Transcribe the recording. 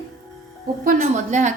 ಉಪ್ಪನ್ನು ಮೊದಲೇ.